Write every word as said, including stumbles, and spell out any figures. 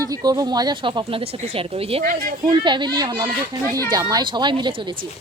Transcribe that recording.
কী কী করবো মজা সব আপনাদের সাথে শেয়ার করবো। এই যে ফুল ফ্যামিলি, আমার ননদের ফ্যামিলি, জামাই সবাই মিলে চলেছি।